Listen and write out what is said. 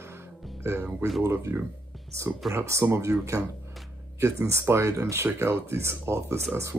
with all of you. So perhaps some of you can get inspired and check out these authors as well.